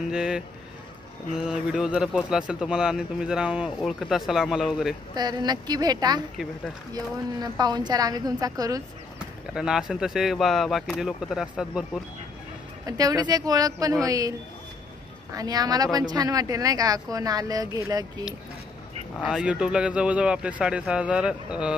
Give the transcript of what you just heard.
म्हणजे व्हिडिओ जर पोचला असेल तुम्हाला आणि तुम्ही जर ओळखत असाल आम्हाला वगैरे, तर नक्की भेटा. नक्की भेटा. येऊन पाहुणचार आम्ही तुमचा करूच. कारण असेल तसे बाकीचे लोक तर असतात भरपूर, पण तेवढीच एक ओळख पण होईल आणि आम्हाला पण छान वाटेल नाही का, कोण आलं गेलं की. यूट्यूबला जवळजवळ आपले 6,500.